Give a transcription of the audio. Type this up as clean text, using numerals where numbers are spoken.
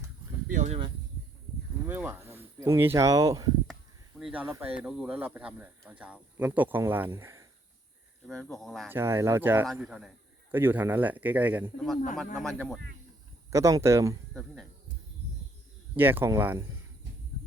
มันเปรี้ยวใช่ไหมมันไม่หวานอะมันเปรี้ยว พรุ่งนี้เช้า พรุ่งนี้เช้าเราไปนกยูงแล้วเราไปทำอะไรตอนเช้า น้ำตกคลองลาน จะไปน้ำตกของลาน ใช่เราจะ น้ำตกของลานอยู่แถวไหน ก็อยู่แถวนั้นแหละใกล้ๆกัน น้ำมันจะหมด ก็ต้องเติม เติมที่ไหน แยกคลองลาน